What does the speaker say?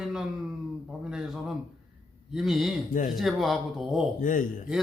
있는 범위 내에서는 이미 예. 기재부하고도 예, 예.